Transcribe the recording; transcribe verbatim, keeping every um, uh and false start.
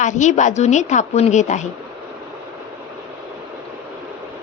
चारही बाजूनी थापून घेत आहे.